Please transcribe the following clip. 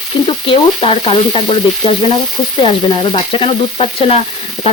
কিন্তু কেউ তার কারণটা একবার দেখতে আসবে না বা খুঁজতে আসবে না। এবার বাচ্চা কেন দুধ পাচ্ছে না, তার।